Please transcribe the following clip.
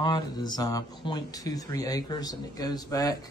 It is 0.23 acres, and it goes back.